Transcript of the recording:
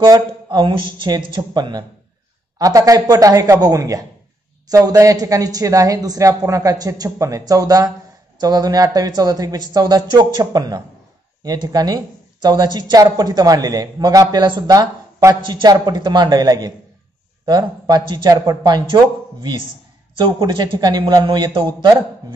Cut अंश छेद 56. आता काय पट आहे का बघून घ्या. 14 या ठिकाणी छेद आहे, दुसऱ्या अपूर्णांकात छेद 56 आहे. 14 14 दोन्ही 28, 14 त्रिक 42, 14 चौक 56. या ठिकाणी 14ची 4 पट इथं मांडलेली आहे. मग आपल्याला सुद्धा 5ची 4 पट इथं मांडावी लागेल. तर 5ची 4 पट 5 चौक 20. चौकटीच्या ठिकाणी मुलांनो येतं उत्तर.